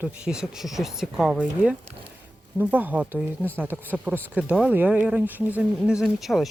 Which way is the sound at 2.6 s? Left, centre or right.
Centre.